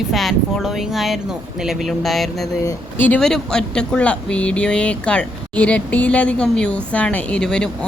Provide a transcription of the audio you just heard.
Fan following ആയിരുന്നു നിലവിലുണ്ടായിരുന്നത്. ഇരുവരും ഒറ്റക്കുള്ള വീഡിയോയേക്കാൾ ഇരട്ടിയിലധികം വ്യൂസാണ് ഇരുവരും.